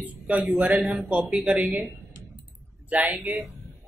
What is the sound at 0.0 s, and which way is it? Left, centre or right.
A man's voice, right.